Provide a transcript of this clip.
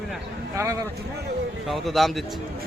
সম্ভবত দাম দিচ্ছে।